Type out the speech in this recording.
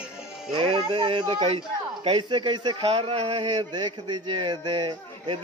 ये दे, कैसे कैसे खा रहे हैं, देख दीजिए। दे।